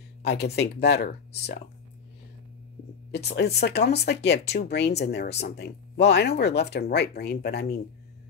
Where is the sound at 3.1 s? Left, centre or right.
Left.